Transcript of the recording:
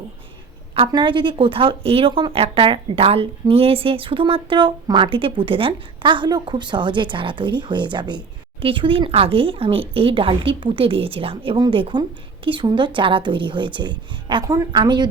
আপনারা যদি কোথাও এই রকম একটা ডাল নিয়ে এসে শুধুমাত্র মাটিতে পুঁতে দেন, তাহলেও খুব সহজে চারা তৈরি হয়ে যাবে। কিছুদিন আগেই আমি এই ডালটি পুঁতে দিয়েছিলাম এবং দেখুন কি সুন্দর চারা তৈরি হয়েছে। এখন আমি যদি